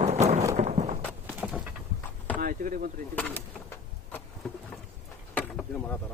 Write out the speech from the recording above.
ಹಾಂ, ಈಚೆ ಕಡೆ ಬಂತ್ರಿ, ಈಚೆ ಕಡೆ.